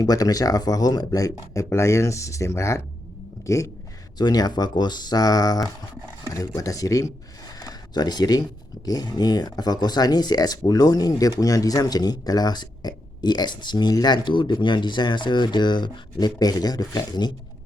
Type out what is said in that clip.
Buatan Malaysia, Alpha Home Appliance Sdn Bhd. Okey. So ini Alpha Cosa, ada buatan sirim. So ada siring. Okey, ni Alpha Cosa ni CX10 ni dia punya design macam ni. Kalau EX9 tu dia punya design rasa dia lepeh saja, dia flat sini.